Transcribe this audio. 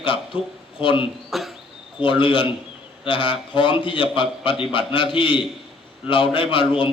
กับทุกคนทุกครัวเรือนนะฮะพร้อมที่จะปฏิบัติหน้าที่เราได้มารวม